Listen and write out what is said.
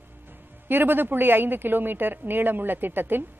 20.5 kilometre நீளமுள்ள திட்டத்தில்